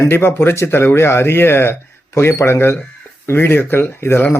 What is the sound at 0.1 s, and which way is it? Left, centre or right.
Speech, left.